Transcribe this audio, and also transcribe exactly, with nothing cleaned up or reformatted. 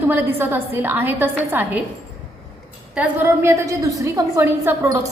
तुम्हाला दिसत असतील, आहे तसेच आहे. त्याचबरोबर मी आता जे दुसरी कंपनीचा प्रोडक्ट्स.